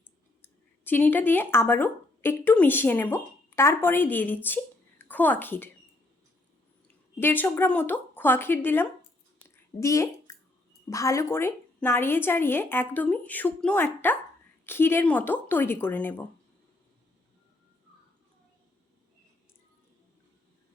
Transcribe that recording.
চিনিটা দিয়ে আবারও একটু মিশিয়ে নেব। তারপরেই দিয়ে দিচ্ছি খোয়া ক্ষীর। 150 গ্রাম মতো খোয়া ক্ষীর দিলাম। দিয়ে ভালো করে নাড়িয়ে চাড়িয়ে একদমই শুকনো একটা ক্ষীরের মতো তৈরি করে নেব।